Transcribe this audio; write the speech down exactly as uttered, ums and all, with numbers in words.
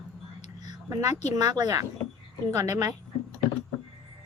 มันน่ากินมากเลยอ่ะ กินก่อนได้ไหม